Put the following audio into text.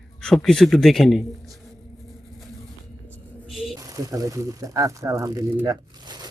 সবকিছু একটু দেখে নিই। আচ্ছা, আলহামদুলিল্লাহ।